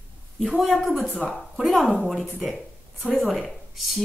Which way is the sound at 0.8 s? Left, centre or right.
Right.